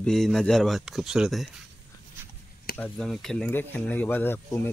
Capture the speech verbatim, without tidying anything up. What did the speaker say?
भी नज़ारा बहुत खूबसूरत है। बाद में खेलेंगे, खेलने के बाद आपको मैं।